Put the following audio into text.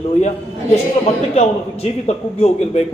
ಎಷ್ಟರ ಮಟ್ಟಕ್ಕೆ ಅವನ ಜೀವಿತ ಕುಗ್ಗಿ ಹೋಗಿರ್ಬೇಕು.